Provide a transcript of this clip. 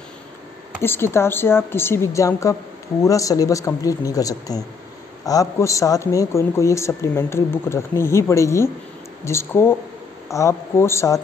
इस किताब से आप किसी भी एग्ज़ाम का पूरा सिलेबस कंप्लीट नहीं कर सकते हैं। आपको साथ में कोई न कोई एक सप्लीमेंट्री बुक रखनी ही पड़ेगी, जिसको आपको साथ।